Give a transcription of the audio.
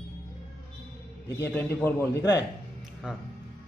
देखिए 24 वोल्ट दिख रहा है। हाँ।